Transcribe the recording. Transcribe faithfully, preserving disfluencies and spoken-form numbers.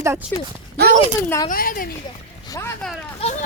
출 여기서 나가야 됩니다. 나가라.